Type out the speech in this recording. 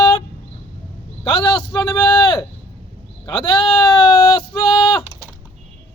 কাঁধে অস্ত্র নেবে, কাঁধে অস্ত্র।